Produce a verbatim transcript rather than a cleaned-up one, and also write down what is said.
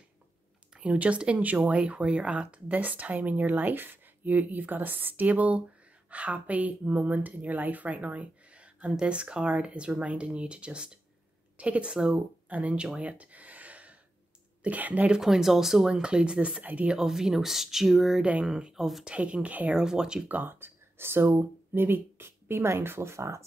You know, just enjoy where you're at this time in your life. You, you've got a stable, happy moment in your life right now. And this card is reminding you to just take it slow and enjoy it. The Knight of Coins also includes this idea of, you know, stewarding, of taking care of what you've got. So maybe be mindful of that.